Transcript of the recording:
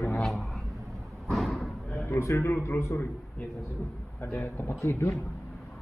Wow. Telusuri dulu, telusuri. Iya, ada tempat tidur.